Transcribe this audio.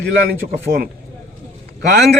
జిల్లా నుంచి ఒక ఫోను. కాంగ్రెస్.